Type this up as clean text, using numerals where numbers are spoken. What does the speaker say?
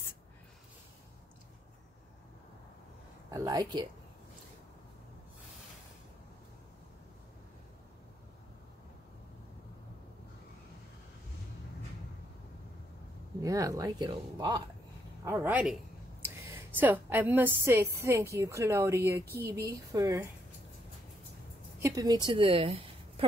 I like it. Yeah, I like it a lot. Alrighty. So, I must say thank you, Claudia Kibi, for hipping me to the